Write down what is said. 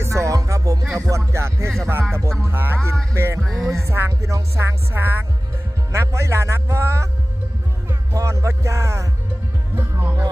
สองครับผมขบวนจากเทศบาลตำบลผาอินแปงอุ้ยสร้างพี่น้องสร้างสร้าง นักบ่อีหลานักบ่ ฮ้อนบ่จ้า